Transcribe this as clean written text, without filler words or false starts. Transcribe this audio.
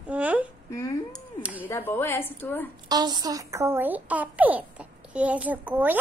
Vida boa é essa tua? Essa cor é preta e essa cor.